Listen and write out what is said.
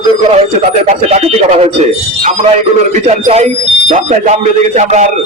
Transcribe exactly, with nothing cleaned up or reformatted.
করা হয়েছে, তাদের কাছে ডাকাতি করা হয়েছে। আমরা এগুলোর বিচার চাই। রাস্তায় জাম বেঁধে গেছে, আমরা আর।